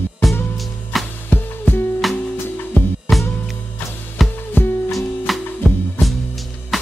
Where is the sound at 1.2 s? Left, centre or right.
Left.